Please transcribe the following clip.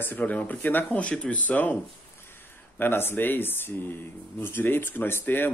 Esse problema, porque na Constituição, né, nas leis e nos direitos que nós temos,